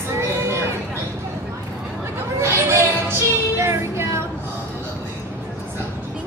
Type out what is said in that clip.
Hey there, cheese. There we go. Oh, lovely.